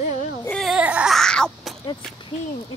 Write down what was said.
It's pink.